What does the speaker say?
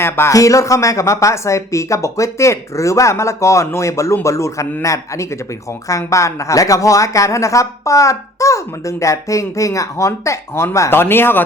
5 บาท ขี่รถเข้ามาก็มาปะใส่ปี๋กับบ่าก๊วยเต๊ด หรือว่ามะละกอหน่วยบ่ลุ่มบ่หลูดขนาด อันนี้ก็จะเป๋นของข้างบ้านนะครับ และก็ผ่ออากาศหั้นนะครับ ป๊าดโธ่ มันตึงแดดเพ่งๆ อะ ฮ้อนแต๊ฮ้อนว่า ต๋อนนี้เฮาก็